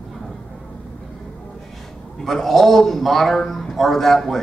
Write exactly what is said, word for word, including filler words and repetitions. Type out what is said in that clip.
But all modern are that way.